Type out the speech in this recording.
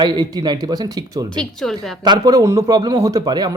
80-90% ঠিক চলবে। ঠিক চলবে আপনার। তারপরে অন্য প্রবলেমও হতে পারে। আমরা।